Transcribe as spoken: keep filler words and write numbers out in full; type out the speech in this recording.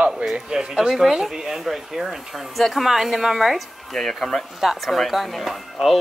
That way. Are Yeah, if you just go we really? to the end right here and turn. Does that come out in Nimman Road? Yeah, yeah, come right. come right That's where we're going then. into Nimman. Oh.